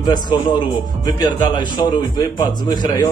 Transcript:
Bez honoru, wypierdalaj szoruj, wypad z mych rejonów.